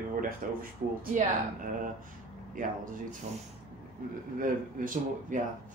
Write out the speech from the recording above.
We worden echt overspoeld. En ja, we hadden zoiets van, ja.